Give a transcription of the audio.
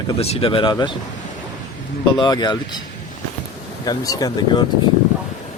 Arkadaşıyla beraber balığa geldik. Gelmişken de gördük.